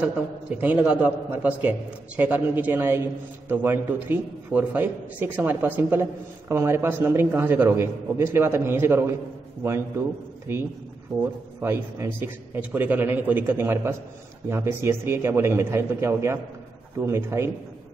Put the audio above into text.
सकता हूँ, चाहे कहीं लगा दो आप। हमारे पास क्या है, 6 कार्बन की चेन आएगी, तो 1 2 3 4 5 6 हमारे पास सिंपल है। अब हमारे पास नंबरिंग कहाँ से करोगे, ऑब्वियसली बात अब यहीं से करोगे, 1 2 3 4 5 एंड 6, H पूरे कर लेने की कोई दिक्कत नहीं हमारे पास। यहाँ पे CH3 है, क्या बोलेंगे मिथाइल, तो क्या हो गया 2 मिथाइल।